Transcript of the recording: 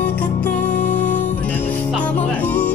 Kata tak mampu.